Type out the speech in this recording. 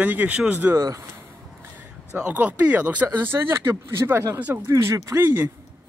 Gagné quelque chose de encore pire. Donc ça veut dire que, je sais pas, j'ai l'impression que plus je prie,